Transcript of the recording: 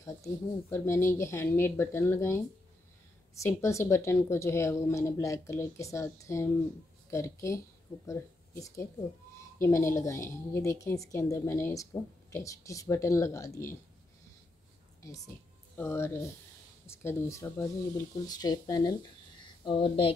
दिखाती हूँ। ऊपर मैंने ये हैंडमेड बटन लगाए हैं, सिंपल से बटन को जो है वो मैंने ब्लैक कलर के साथ करके ऊपर इसके तो ये मैंने लगाए हैं। ये देखें, इसके अंदर मैंने इसको स्टिच बटन लगा दिए हैं ऐसे। और इसका दूसरा बाजू ये बिल्कुल स्ट्रेट पैनल और बैक।